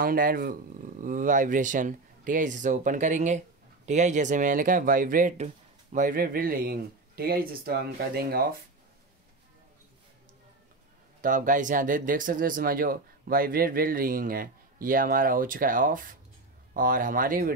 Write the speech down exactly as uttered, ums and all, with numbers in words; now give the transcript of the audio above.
Sound and vibration, ठीक है, इसे ओपन करेंगे, ठीक है। जैसे मैंने लिखा है vibrate vibrate will ringing, ठीक है, इसको हम कर देंगे ऑफ। तो आप गाइस यहाँ दे, देख सकते हो इसमें जो vibrate will ringing है ये हमारा हो चुका है ऑफ। और हमारी।